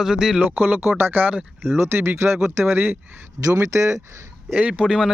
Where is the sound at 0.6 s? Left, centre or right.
Right.